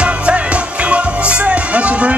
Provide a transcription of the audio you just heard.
That's a brand.